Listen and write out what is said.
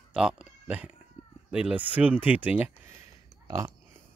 Đó, đây là xương thịt rồi nhé. Đó.